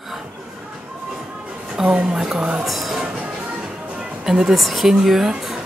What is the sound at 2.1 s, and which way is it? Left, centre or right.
Speech, centre.